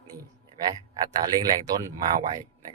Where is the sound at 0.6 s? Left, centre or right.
Centre.